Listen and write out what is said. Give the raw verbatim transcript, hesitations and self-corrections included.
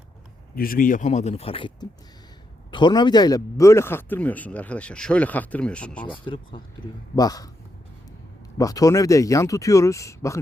Düzgün yapamadığını fark ettim. Tornavidayla böyle kaktırmıyorsunuz arkadaşlar. Şöyle kaktırmıyorsunuz bak. Bastırıp kalktırıyor. Bak. Bak, tornavidayı yan tutuyoruz. Bakın.